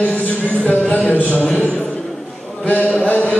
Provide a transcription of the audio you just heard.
Yıkıcı büyük deprem yaşanıyor ve her yıl